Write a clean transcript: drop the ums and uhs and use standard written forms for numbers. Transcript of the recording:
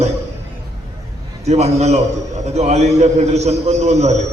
नाही, ते भांडणं लावते. आता ते all India federation पण दोन झाले.